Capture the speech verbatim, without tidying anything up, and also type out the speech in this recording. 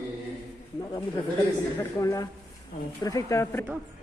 No, vamos a tratar de conversar con la prefecta.